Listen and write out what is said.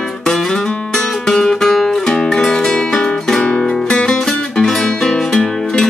(no speech)